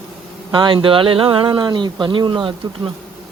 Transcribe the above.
இந்த வேலையெல்லாம் வேணாண்ணா, நீ பண்ணி ஒன்று அறுத்து விட்டுண்ணா.